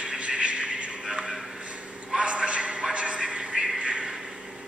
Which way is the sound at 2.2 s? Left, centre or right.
Right.